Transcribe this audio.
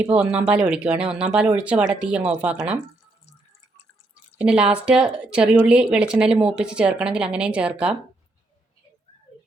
ഇപ്പോൾ ഒന്നാം പാൽ ഒഴിക്കുവാണ്. ഒന്നാം പാൽ ഒഴിച്ച പാടെ തീ അങ്ങ് ഓഫാക്കണം. പിന്നെ ലാസ്റ്റ് ചെറിയുള്ളി വെളിച്ചെണ്ണയിൽ മൂപ്പിച്ച് ചേർക്കണമെങ്കിൽ അങ്ങനെയും ചേർക്കാം.